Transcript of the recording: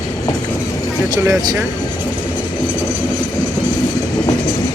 চলে যাচ্ছে।